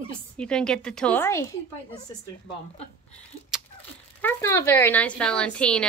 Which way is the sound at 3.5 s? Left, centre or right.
Centre.